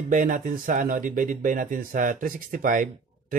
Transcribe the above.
Divide natin sa ano, divide by natin sa 365.